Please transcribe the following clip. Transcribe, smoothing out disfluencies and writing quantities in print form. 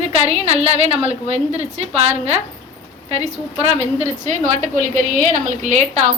இது கறியும் நல்லாவே நம்மளுக்கு வெந்துருச்சு. பாருங்கள், கறி சூப்பராக வெந்துருச்சு. நாட்டுக்கோழி கறியே நம்மளுக்கு லேட் ஆகும்.